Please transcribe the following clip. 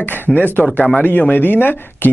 Néstor Camarillo Medina.